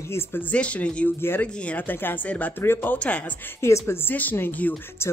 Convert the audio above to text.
He's positioning you yet again. I think I said about 3 or 4 times. He is positioning you to